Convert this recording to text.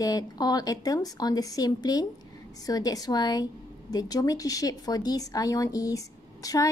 That all atoms on the same plane, so that's why the geometry shape for this ion is